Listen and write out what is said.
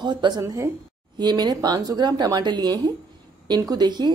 बहुत पसंद है। ये मैंने 500 ग्राम टमाटर लिए हैं। इनको देखिए।